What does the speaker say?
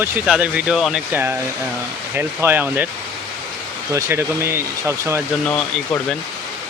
অবশ্যই তাদের ভিডিও অনেক হেল্প হয় আমাদের। তো সেরকমই সব সময়ের জন্য করবেন।